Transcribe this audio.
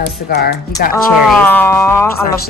Cigar. You got cherries. I love